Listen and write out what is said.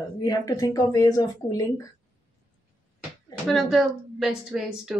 We have to think of ways of cooling. One of the best ways to.